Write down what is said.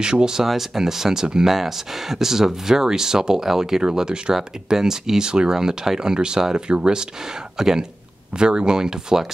Visual size and the sense of mass. This is a very supple alligator leather strap. It bends easily around the tight underside of your wrist. Again, very willing to flex.